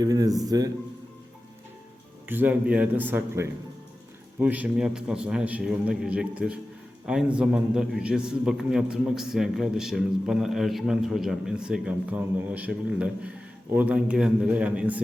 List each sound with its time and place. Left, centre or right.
0.0 s speech: centre
2.2 s a man's voice: centre